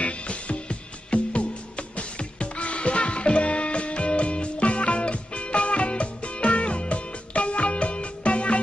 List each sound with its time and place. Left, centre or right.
0.0 s music: left